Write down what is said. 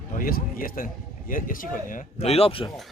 No jest cicho, nie? No i dobrze.